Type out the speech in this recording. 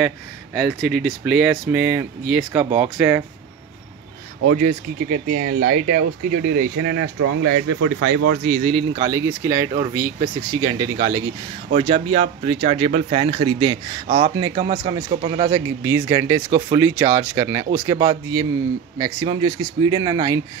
LCD display है इसमें। ये इसका बॉक्स है। और जो इसकी क्या कहते हैं लाइट है, उसकी जो ड्यूरेशन है ना, स्ट्रॉन्ग लाइट पे 45 आवर्स ये इजीली निकालेगी इसकी लाइट, और वीक पे 60 घंटे निकालेगी। और जब भी आप रिचार्जेबल फ़ैन ख़रीदें, आपने कम अज़ कम इसको 15 से 20 घंटे इसको फुली चार्ज करना है। उसके बाद ये मैक्सिमम जो इसकी स्पीड है ना 9।